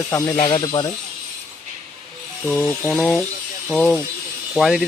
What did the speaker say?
সামনে লাগাতে পারেন। তো কোনো কোয়ালিটি।